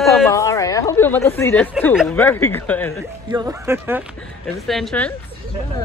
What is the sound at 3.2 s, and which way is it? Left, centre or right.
Speech, centre.